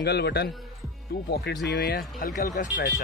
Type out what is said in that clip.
Single button, 2 pockets दी हुई हैं, हल्का हल्का स्ट्रेच है।